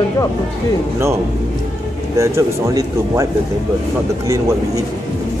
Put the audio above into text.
Job to clean. No. Their job is only to wipe the table, not to clean what we eat.